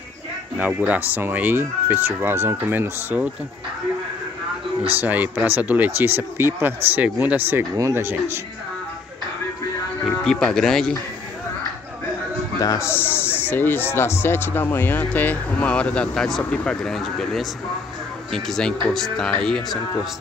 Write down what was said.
Inauguração aí, festivalzão comendo solto. Isso aí, Praça do Letícia, pipa de segunda a segunda, gente. E pipa grande, das 6, das 7 da manhã até 1 hora da tarde, só pipa grande, beleza? Quem quiser encostar aí, é só encostar.